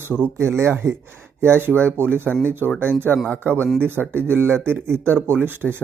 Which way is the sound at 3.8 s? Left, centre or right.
Right.